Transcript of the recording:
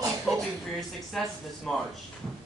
Hoping for your success, Miss March.